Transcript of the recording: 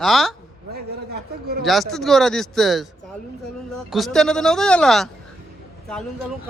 हा, जास्तच गोरा दिसतस. चालून चालून जरा. कुस्त्यानं तर नव्हतं याला. चालून चालून.